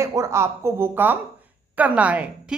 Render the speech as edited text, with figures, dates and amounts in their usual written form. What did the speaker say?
और आपको वो काम करना है, ठीक।